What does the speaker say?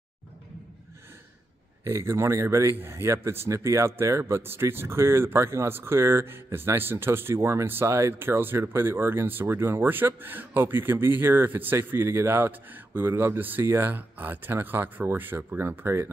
Hey, good morning, everybody. Yep, it's nippy out there, but the streets are clear, the parking lot's clear, it's nice and toasty warm inside. Carol's here to play the organ, so we're doing worship. Hope you can be here. If it's safe for you to get out, we would love to see you. 10 o'clock for worship. We're going to pray at